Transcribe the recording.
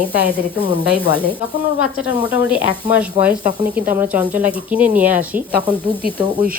তাই এদেরকে মুন্ডাই বলে। তখন ওর বাচ্চাটার মোটামুটি 1 মাস বয়স, তখনই কিন্তু আমরা চঞ্চলাকে কিনে নিয়ে আসি। তখন দুধ দিত ওই।